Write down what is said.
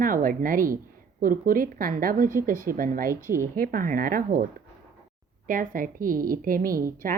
आवडणारी कुरकुरीत कांदा भजी कशी बनवायची हे पाहणार आहोत. त्यासाठी इथे मी 4